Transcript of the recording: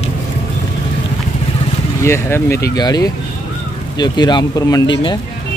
ये है मेरी गाड़ी जो कि रामपुर मंडी में।